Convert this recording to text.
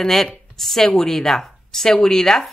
Tener seguridad, seguridad.